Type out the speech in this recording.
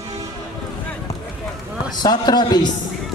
17-20।